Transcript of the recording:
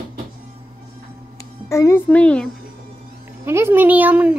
And it's medium. And it's medium.